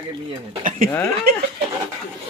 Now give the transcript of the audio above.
আগে বিয়ে হয়েছে। হ্যাঁ।